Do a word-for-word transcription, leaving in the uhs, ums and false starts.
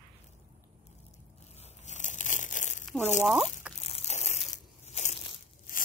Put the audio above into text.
Wanna walk?